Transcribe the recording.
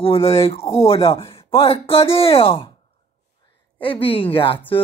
Culo del culo, porco Dio! E vi ringrazio.